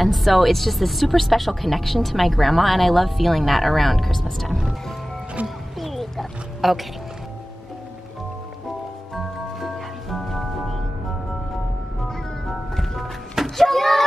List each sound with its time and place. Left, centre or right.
0.0 s speech: centre
5.4 s speech: right
5.8 s a sound: centre
9.1 s music: centre
12.4 s music: centre
13.6 s door: centre